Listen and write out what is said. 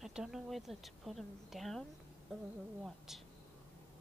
I don't know whether to put him down or what.